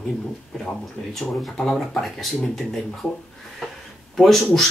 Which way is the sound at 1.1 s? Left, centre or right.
Centre.